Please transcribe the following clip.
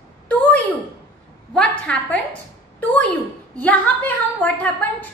to you, what happened to you. यहाँ पे हम what happened